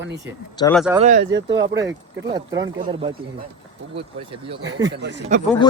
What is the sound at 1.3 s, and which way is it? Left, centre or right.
Speech, right.